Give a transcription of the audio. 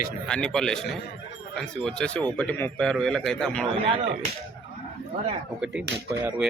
అన్ని పళ్ళు వేసినాయి. ఫ్రెండ్స్, ఇవి వచ్చేసి 1,36,000కి అయితే అమ్ముడు పోయినాయి అంటే ఇవి 1,36,000.